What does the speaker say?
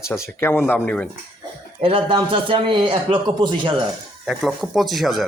আচ্ছা আচ্ছা, কেমন দাম নেবেন? এটার দাম চাচ্ছি আমি 1,25,000। 1,25,000।